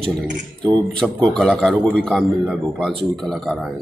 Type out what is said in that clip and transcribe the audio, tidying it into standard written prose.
चलेंगे। तो सबको, कलाकारों को भी काम मिल रहा है, भोपाल से भी कलाकार आए हैं।